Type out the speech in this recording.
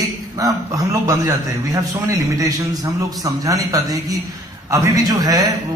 एक ना हम लोग बंध जाते हैं, we have so many limitations, हम लोग समझा नहीं पाते हैं कि अभी भी जो है।